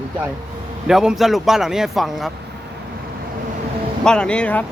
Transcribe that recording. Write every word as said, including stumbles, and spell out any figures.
นใจ เดี๋ยวผมสรุปบ้านหลังนี้ให้ฟังครับ บ้านหลังนี้นะครับ